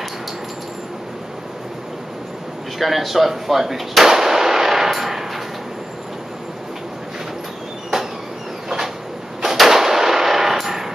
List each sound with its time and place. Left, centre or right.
2.8 s speech: centre
4.1 s gunshot: centre
8.6 s a sound: centre
9.4 s gunshot: centre